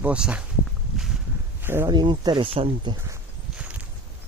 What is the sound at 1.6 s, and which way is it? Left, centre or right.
Speech, centre.